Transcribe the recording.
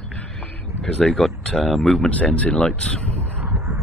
because they've got movement sensing lights.